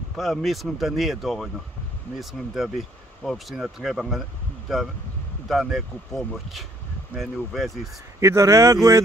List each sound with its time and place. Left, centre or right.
0.1 s speech: centre
3.2 s speech: centre
3.5 s speech: centre
8.2 s speech: right